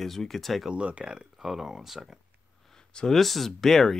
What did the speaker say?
Is we could take a look at it. Hold on one second. So this is Barry.